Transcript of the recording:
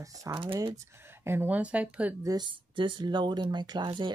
Solids. And once I put this load in my closet,